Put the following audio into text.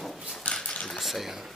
Is the same.